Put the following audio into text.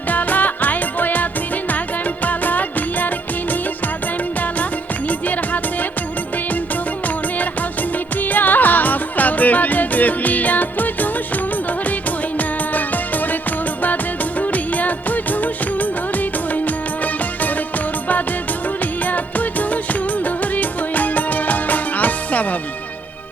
ডালা আয় বয়াতির নাগান পালা, দিয়ার কিনি সাজাইম ডালা, নিজের হাতে পুরদেম তোক মনের হাস মিটিয়া। আচ্ছা, দেখি, তোর বাদে দেখি। জুড়িয়া তুই তুমি সুন্দরী কইনা, ওরে তোর বাদে জুড়িয়া তুই তুমি সুন্দরী কইনা, ওরে তোর বাদে জুড়িয়া তুই তুমি সুন্দরী কইনা। আচ্ছা ভাবি।